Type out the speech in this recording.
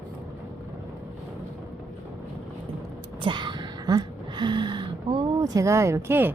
자, 오, 제가 이렇게.